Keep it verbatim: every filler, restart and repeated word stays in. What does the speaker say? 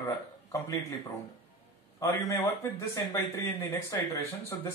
completely pruned. Or you may work with this n by three in the next iteration. So this